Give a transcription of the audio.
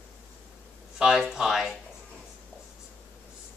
5 pi.